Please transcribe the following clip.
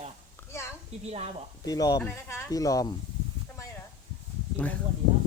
ยัง พี่พีลาบอก พี่ลอม อะไรนะคะ พี่ลอม ทำไมเหรอ พี่ลาม่วนดีแล้ว